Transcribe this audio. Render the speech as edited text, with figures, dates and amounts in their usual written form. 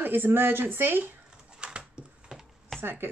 Is emergency. So that gets